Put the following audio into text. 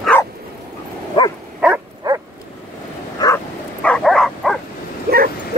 (no speech)